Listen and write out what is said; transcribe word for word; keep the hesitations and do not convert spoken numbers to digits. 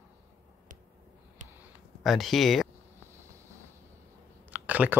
And here, click